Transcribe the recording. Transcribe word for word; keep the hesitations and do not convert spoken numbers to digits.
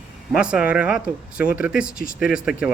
Маса агрегату всього три тисячі чотириста кілограмів.